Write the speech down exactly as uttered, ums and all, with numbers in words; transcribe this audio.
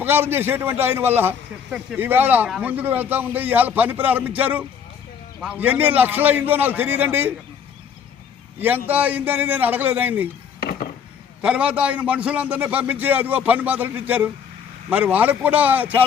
ఉపకారం చేసేటువంటి ఆయన వల్ల ఈవేళ ముందుకు వెళ్తా ఉంది. ఇవాళ పని ప్రారంభించారు. ఎన్ని లక్షలు అయిందో నాకు తెలియదండి, ఎంత అయిందని నేను అడగలేదు ఆయన్ని. తర్వాత ఆయన మనుషులందరినీ పంపించి అదిగో పని మొదలెట్టించారు. మరి వాళ్ళకు కూడా చాలా.